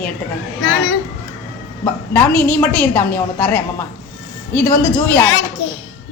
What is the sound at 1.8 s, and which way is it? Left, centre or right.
A woman's voice, centre.